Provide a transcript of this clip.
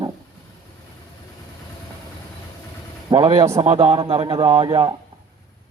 വളരെ അസമാധാനം നിറഞ്ഞതായ.